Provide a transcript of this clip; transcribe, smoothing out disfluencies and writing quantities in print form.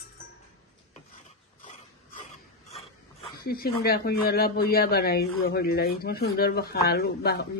চিচিংটা কইলা বইয়া বানাই হইলাই সুন্দর খাল।